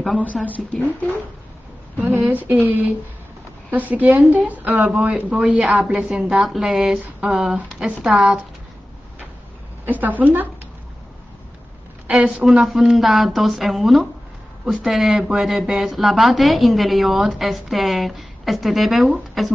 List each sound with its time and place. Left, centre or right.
0.6 s speech: centre
2.0 s a woman's voice: right; by 8.4 s centre
9.8 s speech: right
12.1 s speech: centre